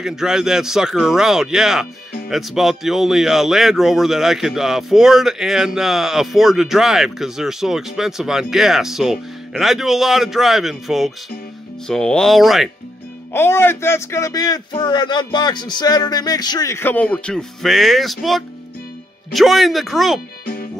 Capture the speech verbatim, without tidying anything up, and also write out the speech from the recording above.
I can drive that sucker around. Yeah, that's about the only uh, Land Rover that I could uh, afford and uh, afford to drive because they're so expensive on gas. So, and I do a lot of driving, folks. So, all right. All right, that's gonna be it for an Unboxing Saturday. Make sure you come over to Facebook, join the group.